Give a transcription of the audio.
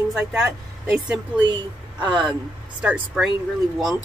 Things like that, they simply start spraying really wonky.